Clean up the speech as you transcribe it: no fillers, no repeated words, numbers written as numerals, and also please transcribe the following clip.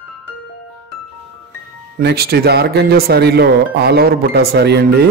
Next ఇది organza శారీలో all over buta sari అండి.